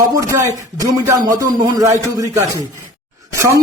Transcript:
খবর যায় জমিদার মদন মোহন রায়চৌধুরীর কাছে।